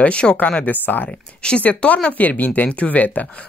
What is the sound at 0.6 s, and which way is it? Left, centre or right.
Speech, left.